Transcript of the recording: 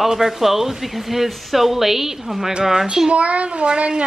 All of our clothes because it is so late. Oh my gosh. Tomorrow in the morning,